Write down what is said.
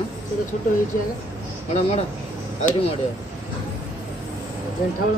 ସେଟା ଛୋଟ ହେଇଛି ଆଜ୍ଞା। ମଡ଼ ମଡ଼, ଆହୁରି ମଡ଼ିବ। ଗେଣ୍ଠା।